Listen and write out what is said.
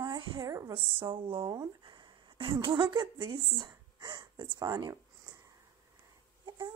My hair was so long, and look at this. That's funny.